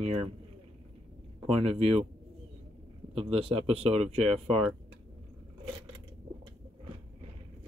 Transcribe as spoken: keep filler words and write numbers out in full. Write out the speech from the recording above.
Your point of view of this episode of J F R.